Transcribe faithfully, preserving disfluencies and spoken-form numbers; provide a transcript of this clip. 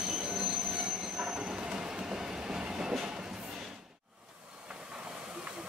(no speech)